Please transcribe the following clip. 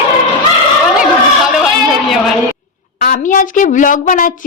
অনেক ভালো বান্ধবী আমার। আমি আজকে ব্লগ বানাচ্ছি।